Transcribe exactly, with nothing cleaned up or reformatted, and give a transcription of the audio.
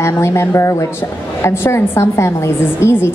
Family member, which I'm sure in some families is easy.